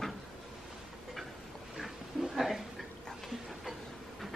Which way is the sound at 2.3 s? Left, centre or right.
Centre.